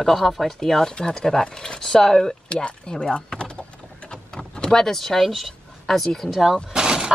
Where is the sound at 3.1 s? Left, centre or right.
Left.